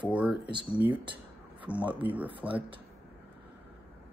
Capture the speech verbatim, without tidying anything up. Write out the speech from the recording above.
Four is mute from what we reflect.